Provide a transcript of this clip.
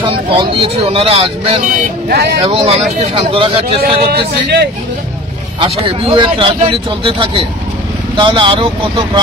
Call দিয়েছি, ওনারা আসবেন এবং মানুষকে শান্ত রাখার চেষ্টা করতেছি। আশা হেভিওয়েট ট্রাকগুলি চলতে থাকে তাহলে আরো কত।